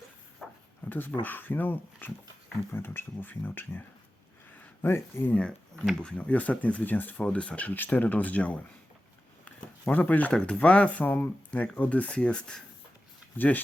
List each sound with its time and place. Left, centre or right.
0.4 s a sound: centre
0.9 s speech: left
5.3 s speech: centre
5.7 s speech: centre
6.0 s speech: centre
9.4 s a sound: centre
10.3 s speech: centre
13.3 s speech: left